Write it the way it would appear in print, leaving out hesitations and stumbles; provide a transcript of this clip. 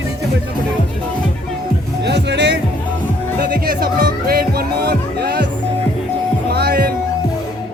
नीचे बैठना पड़ेगा। यस, रेडी, इधर देखिए सब लोग। Wait, one more. Yes, smile.